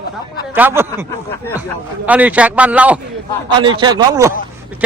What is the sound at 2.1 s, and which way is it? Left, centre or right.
Speech, centre.